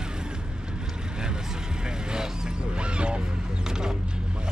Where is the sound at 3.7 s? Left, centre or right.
Centre.